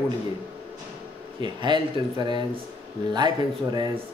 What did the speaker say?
बोलिए कि health insurance, life insurance.